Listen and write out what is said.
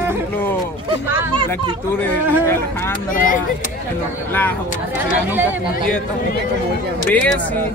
Ejemplo, la actitud de Alejandra, en los relajos, o sea, nunca está inquieta. Bessie.